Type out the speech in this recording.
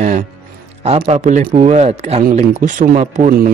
Apa boleh buat, Anglingkusuma pun